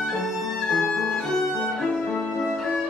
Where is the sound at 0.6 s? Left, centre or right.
Centre.